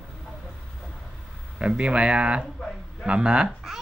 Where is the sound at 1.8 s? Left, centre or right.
Right.